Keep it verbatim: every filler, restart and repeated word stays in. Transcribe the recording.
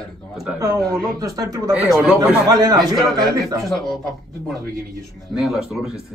Πεντάρι. Ο Λόπες δεν τίποτα. Ε, ο Λόπες Άμα βάλει ένα δύο, Δύσκολο, δηλαδή, καληνύχτα. ποιος θα- ο Πα- Δεν μπορούν να τον κυνηγήσουν. Ναι, αλλά στο Λόπες.